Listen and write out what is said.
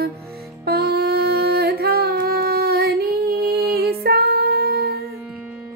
পা ধা নি সা।